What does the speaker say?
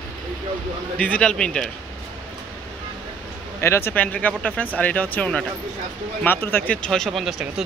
Digital printer. এটা হচ্ছে প্যান্টের কাপড়টা ফ্রেন্ডস, আর এটা হচ্ছে ওড়নাটা। মাত্র থাকছে 650 টাকা। তো।